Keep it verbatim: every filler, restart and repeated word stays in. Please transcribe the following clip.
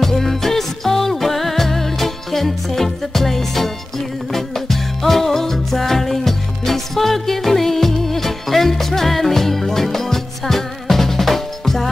In this old world can take the place of you. Oh, darling, please forgive me and try me one more time.